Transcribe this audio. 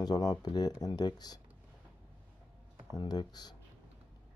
Nous allons appeler index.